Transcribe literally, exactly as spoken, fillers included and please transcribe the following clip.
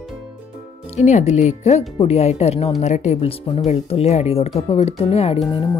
ഇനി അതിലേക്ക് പൊടിയായിട്ട് അരിഞ്ഞ ഒന്നര ടേബിൾ സ്പൂൺ വെളുത്തുള്ളി ആഡ് ചെയ്ത് കൊടുക്കുക. അപ്പോൾ വെളുത്തുള്ളി ആഡ് ചെയ്യുന്നതിന്